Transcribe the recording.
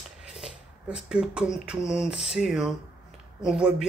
Parce que comme tout le monde sait, hein, on voit bien.